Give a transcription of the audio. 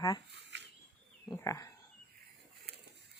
นี่ค่ะ